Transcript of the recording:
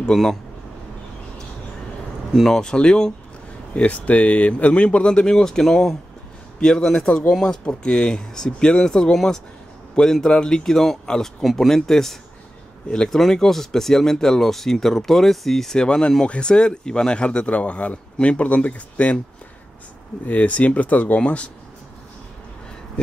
Pues no salió. Es muy importante, amigos, que no pierdan estas gomas, porque si pierden estas gomas puede entrar líquido a los componentes electrónicos, especialmente a los interruptores, y se van a enmohecer y van a dejar de trabajar. Muy importante que estén siempre estas gomas.